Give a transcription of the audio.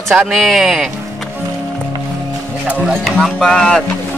Nih. Ini salurannya mampet.